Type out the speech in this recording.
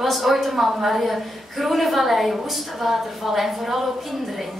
Er was ooit een man waar je groene valleien, woeste watervallen en vooral ook kinderen in.